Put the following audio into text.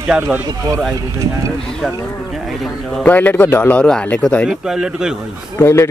चार घरको पोहोर आइरहेको छ यहाँ, दुई चार घरको चाहिँ आइरहेको छ। टोयलेटको ढलहरू हालेको त होइन? टोयलेटकै हो। टोयलेट।